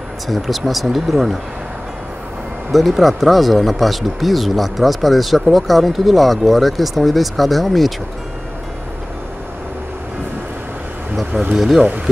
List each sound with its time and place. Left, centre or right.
0.3 s speech: centre
2.7 s speech: centre
11.5 s speech: centre